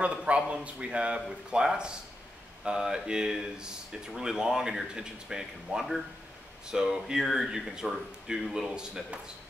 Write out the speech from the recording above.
One of the problems we have with class is it's really long and your attention span can wander. So here you can sort of do little snippets.